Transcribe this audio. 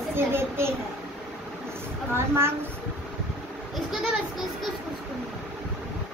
से देते हैं और मांग इसको दे, इसको इसको इसको इसको।